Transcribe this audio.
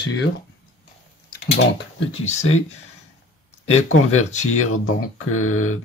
Sûr, donc petit c, et convertir donc.